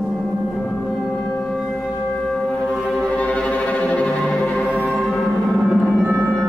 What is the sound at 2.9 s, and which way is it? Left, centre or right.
Music, centre.